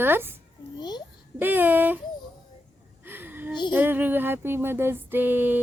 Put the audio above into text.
Day. ಎಲ್ರಿಗೂ happy mother's day.